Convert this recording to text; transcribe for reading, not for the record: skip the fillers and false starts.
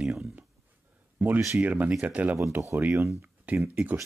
Μόλις οι Γερμανοί κατέλαβον το χωρίον την